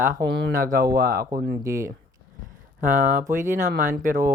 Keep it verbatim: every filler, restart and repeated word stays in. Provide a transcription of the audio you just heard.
Akong nagawa kundi uh, pwede naman pero.